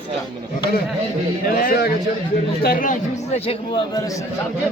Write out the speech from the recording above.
Masaya geçelim. Muhtarla ikimizi de çek bu böyle savcı.